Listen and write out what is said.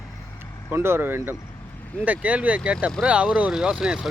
கொண்டு வர வேண்டும்? இந்த கேள்வியை கேட்ட பிறகு அவர் ஒரு யோசனையை.